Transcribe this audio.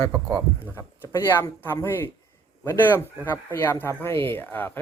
ประกอบนะครับ จะพยายามทำให้เหมือนเดิมนะครับ พยายามทำให้